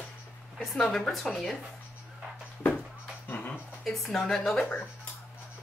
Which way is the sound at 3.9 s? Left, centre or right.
Centre.